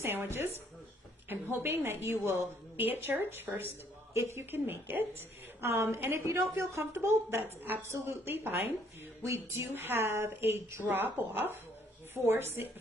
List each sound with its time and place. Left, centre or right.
0.0 s a woman's voice: right
5.6 s a woman's voice: right
7.9 s a woman's voice: right
8.3 s a woman's voice: right
9.2 s a woman's voice: right
12.2 s a woman's voice: right